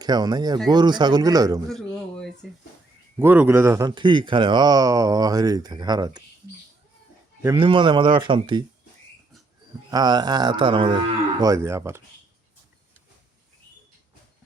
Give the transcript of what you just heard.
খেয়াও নাই। আর গরু ছাগলগুলো ওইরকম। গরু হয়েছে। গরুগুলো তখন ঠিক খালে অ হরেই থাকে হারাতে, এমনি মনে মধ্যে অশান্তি, তার মধ্যে হয় যে আবার।